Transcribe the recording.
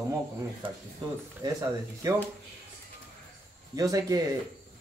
Tomó con exactitud esa decisión. Yo sé que